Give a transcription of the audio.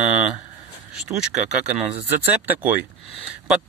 Штучка, как она, зацеп такой. Под